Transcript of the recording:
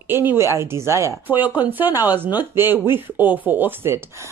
Any way I desire. For your concern, I was not there with or for Offset.